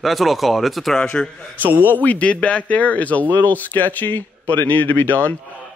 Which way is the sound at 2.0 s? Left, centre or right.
Left.